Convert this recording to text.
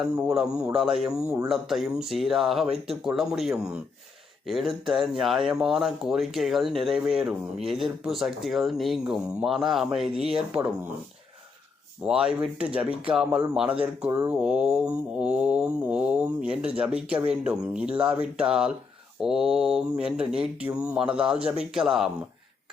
மூலம் உடலையும் உள்ளத்தையும் சீராக வைத்துக் கொள்ள முடியும். எடுத்த நியாயமான கோரிக்கைகள் நிறைவேறும். எதிர்ப்பு சக்திகள் நீங்கும். மன அமைதி ஏற்படும். வாய்விட்டு ஜபிக்காமல் மனதிற்குள் ஓம் ஓம் ஓம் என்று ஜபிக்க வேண்டும். இல்லாவிட்டால் ஓம் என்று நீட்டியும் மனதால் ஜபிக்கலாம்.